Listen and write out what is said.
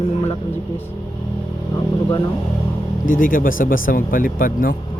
Mo malak ang GPS. No, kusugan no. Hindi di ka basta-basta magpalipad, no?